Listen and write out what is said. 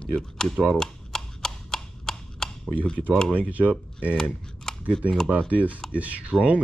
Your throttle, where you hook your throttle linkage up. And good thing about this, it's strong